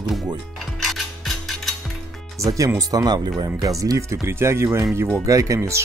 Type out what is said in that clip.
Другой. Затем устанавливаем газлифт и притягиваем его гайками с